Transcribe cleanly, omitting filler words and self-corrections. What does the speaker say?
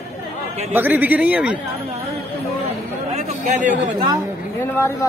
बकरी बिकी नहीं है अभी? अरे तो क्या लेोगे बता।